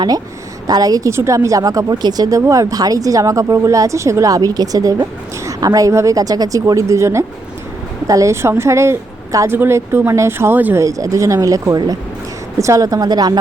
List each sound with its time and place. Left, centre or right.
0.7 s speech: right
1.1 s a woman's voice: right
10.8 s speech: right